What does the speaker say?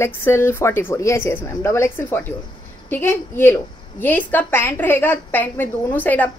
XL 44, yes yes ma'am, XXL 44, ठीक है। ये लो, ये इसका पैंट रहेगा, पैंट में दोनों साइड।